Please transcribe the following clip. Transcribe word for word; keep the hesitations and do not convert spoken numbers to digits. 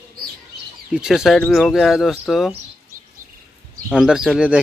पीछे साइड भी हो गया है दोस्तों। अंदर चलिए देख।